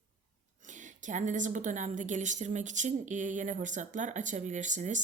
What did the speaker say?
Kendinizi bu dönemde geliştirmek için yeni fırsatlar açabilirsiniz.